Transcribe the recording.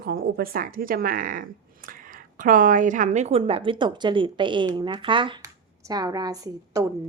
ของอุปสรรคที่จะมา คอยทำให้คุณแบบวิตกจริตไปเองนะคะ ชาวราศีตุล